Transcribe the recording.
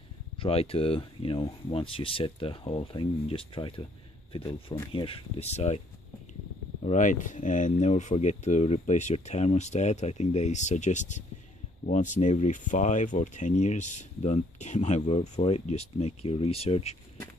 Try to, you know, once you set the whole thing, just try to fiddle from here, this side. All right, and never forget to replace your thermostat. I think they suggest once in every 5 or 10 years. Don't get my word for it, just make your research.